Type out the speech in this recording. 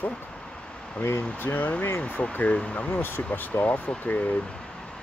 Fuck. I mean, do you know what I mean? Fucking, I'm not a superstar, fucking.